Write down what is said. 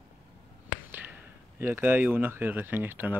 Y acá hay unos que recién están.